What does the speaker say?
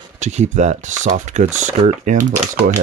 to keep that soft goods skirt in. But let's go ahead.